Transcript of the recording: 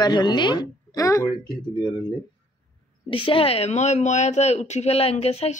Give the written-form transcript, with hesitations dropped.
ধৰলি। দিছে মই এটা উঠি পেলাই এনেকে চাইছো।